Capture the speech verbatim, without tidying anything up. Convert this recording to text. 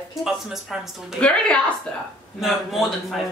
Optimus Prime is still big. We already asked that. No, more than five.